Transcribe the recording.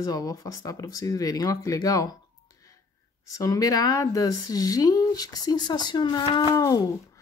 Ó, vou afastar pra vocês verem. Ó, que legal. São numeradas. Gente, que sensacional!